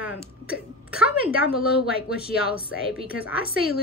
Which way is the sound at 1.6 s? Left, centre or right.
Left.